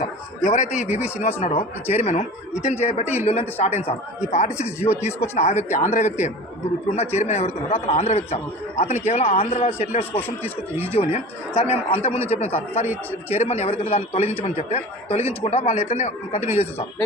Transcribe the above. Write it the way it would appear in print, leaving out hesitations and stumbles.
ఎవరైతే ఈ వివి శ్రీనివాస్ ఉన్నాడో ఈ చైర్మన్, ఇతను చేయబట్టి ఈ లొల్లంతా స్టార్ట్ అయింది సార్. ఈ 46 జియో తీసుకొచ్చిన ఆ వ్యక్తి ఆంధ్ర వ్యక్తి. ఇప్పుడున్న చైర్మన్ ఎవరైతే ఉన్నారో అతను ఆంధ్ర వ్యక్తి సార్. అతను కేవలం ఆంధ్ర సెటిలర్స్ కోసం తీసుకొచ్చిన ఈ జియోని సార్ మేము అంతకుముందు చెప్పినాం సార్. సార్ ఈ చైర్మన్ ఎవరైతే ఉన్నారో దాన్ని తొలగించమని చెప్తే తొలగించుకుంటా వాళ్ళని ఎట్లనే కంటిన్యూ చేస్తాం సార్.